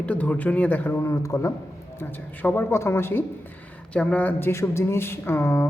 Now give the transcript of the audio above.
একটু ধৈর্য নিয়ে দেখার অনুরোধ করলাম। আচ্ছা, সবার প্রথম আসি যে আমরা যেসব জিনিস